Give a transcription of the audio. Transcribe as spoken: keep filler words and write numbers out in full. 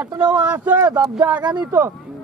वहां से दब जाएगा नहीं तो।